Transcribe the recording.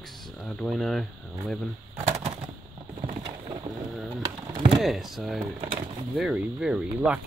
Arduino 11. Yeah, so very, very lucky.